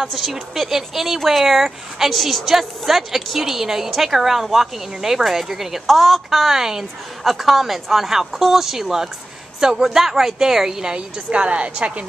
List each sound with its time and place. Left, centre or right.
0.0 s speech: centre
11.2 s a woman's voice: right